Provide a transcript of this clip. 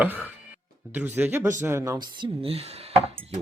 Друзі, я бажаю нам всім не.